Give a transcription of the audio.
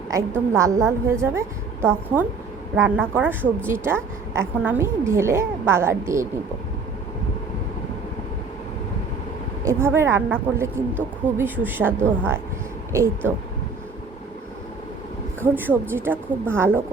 একদম লাল লাল হয়ে যাবে, তখন রান্না করা সবজিটা এখন আমি ঢেলে বাগার দিয়ে নিব। এভাবে রান্না করলে কিন্তু খুবই সুস্বাদু হয়। এই তো এখন সবজিটা খুব ভালো।